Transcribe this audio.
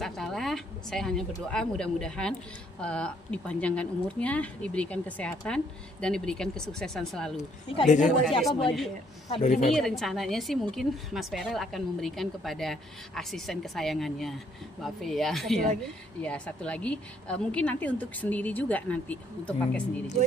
Athalla, saya hanya berdoa mudah-mudahan dipanjangkan umurnya, diberikan kesehatan, dan diberikan kesuksesan selalu. Ini kadonya buat siapa, Bu Haji? Ini rencananya sih mungkin Mas Verrell akan memberikan kepada asisten kesayangannya, Mbak V ya. Satu lagi? Ya, satu lagi mungkin nanti untuk sendiri juga nanti, untuk pakai sendiri juga.